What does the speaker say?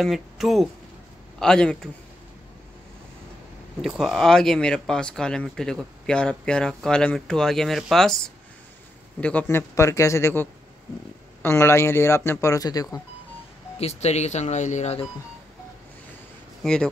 मिट्ठू आजा मिट्ठू, देखो आ गया मेरे पास काला मिट्ठू। देखो प्यारा प्यारा काला मिट्ठू आ गया मेरे पास। देखो अपने पर कैसे देखो अंगड़ाइयाँ ले रहा अपने परों से, देखो किस तरीके से अंगड़ाई ले रहा, देखो ये देखो।